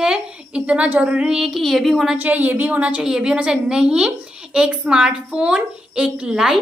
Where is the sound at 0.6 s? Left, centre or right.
Right.